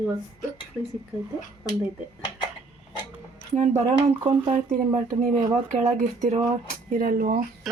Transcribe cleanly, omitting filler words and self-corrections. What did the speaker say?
ಇವತ್ತು ಫ್ರೀ ಸಿಕ್ಕೈತೆ, ಬಂದೈತೆ. ನಾನು ಬರೋಣ ಅಂದ್ಕೊತಾ ಇರ್ತೀನಿ, ಬಟ್ ನೀವು ಯಾವಾಗ ಕೆಳಗಿರ್ತೀರೋ ಇರಲ್ವೋ.